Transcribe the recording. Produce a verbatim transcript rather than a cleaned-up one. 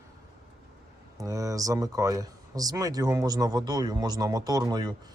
Е, Замикає. Змить його можна водою, можна моторною.